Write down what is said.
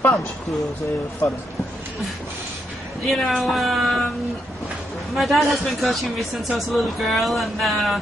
Punch to the father. My dad has been coaching me since I was a little girl, and.